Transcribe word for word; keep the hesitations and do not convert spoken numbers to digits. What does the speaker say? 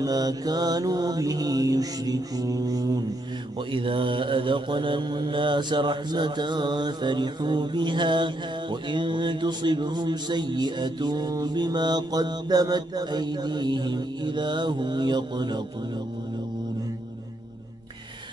ما كانوا به يشركون. وإذا أذقنا الناس رحمة فرحوا بها وإن تصبهم سيئة بما قدمت أيديهم إذا هم يقنطون.